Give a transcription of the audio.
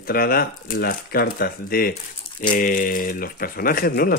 Entrada las cartas de los personajes, ¿no?